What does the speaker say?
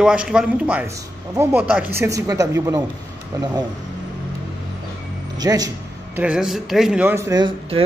Eu acho que vale muito mais. Mas vamos botar aqui 150 mil para não. Gente, 3 milhões 300.